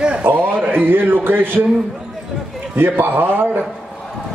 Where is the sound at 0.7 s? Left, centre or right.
Right.